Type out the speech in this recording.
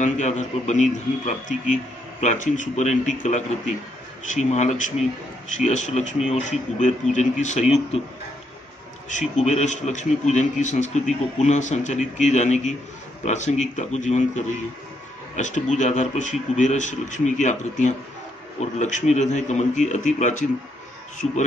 के आधार पर बनी धन प्राप्ति की प्राचीन सुपर एंटीक कलाकृति श्री महालक्ष्मी, श्री अष्टलक्ष्मी और श्री कुबेर पूजन की संयुक्त श्री कुबेर अष्टलक्ष्मी पूजन की संस्कृति को पुनः संचालित किए जाने की प्रासंगिकता को जीवंत कर रही है। अष्टभुज आधार पर श्री कुबेर अष्टलक्ष्मी की आकृतियां और लक्ष्मी हृदय कमल की अति प्राचीन सुपर।